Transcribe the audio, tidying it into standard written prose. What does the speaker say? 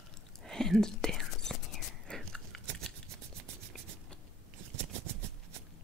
Hand dance here.